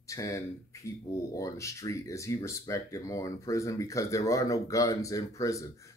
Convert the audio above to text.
10 people on the street. Is he respected more in prison? Because there are no guns in prison.